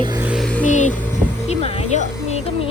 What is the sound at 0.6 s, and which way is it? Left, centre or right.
Music, left.